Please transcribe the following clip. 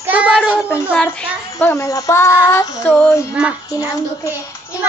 No paro de pensar, porque me la paso imaginando que.